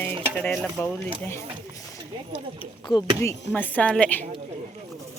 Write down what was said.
ಈ ಕಡೆ ಎಲ್ಲ ಬೌಲ್ ಇದೆ, ಕೊಬ್ಬರಿ ಮಸಾಲೆ.